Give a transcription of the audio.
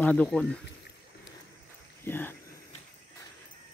Madukon. Yan.